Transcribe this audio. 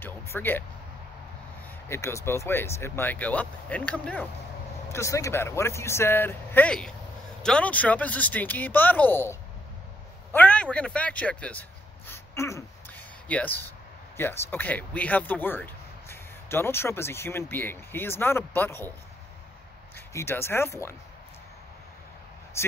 Don't forget, it goes both ways. It might go up and come down. Because think about it. What if you said, hey, Donald Trump is a stinky butthole? All right, we're going to fact check this. Yes, okay, we have the word. Donald Trump is a human being. He is not a butthole. He does have one.